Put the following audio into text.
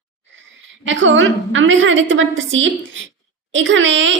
এখন আমরা এখানে দেখতে পারতেছি এখানে।